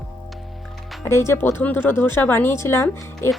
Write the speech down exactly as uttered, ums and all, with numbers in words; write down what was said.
আর এই যে প্রথম দুটো ধোসা বানিয়েছিলাম।